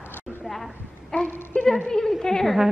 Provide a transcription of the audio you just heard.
That. And he doesn't even care.